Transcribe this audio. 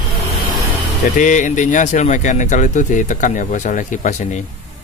Jadi intinya seal mechanical itu ditekan ya bos oleh kipas ini.